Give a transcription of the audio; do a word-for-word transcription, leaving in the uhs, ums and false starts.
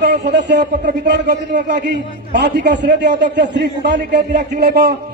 सदस्य पत्र वितरण गरिदिनुको लागि पार्टीका श्रद्धेय अध्यक्ष श्री कुमाली मिराकज्यूलाई म।